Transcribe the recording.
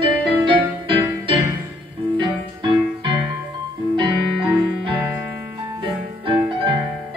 (no speech)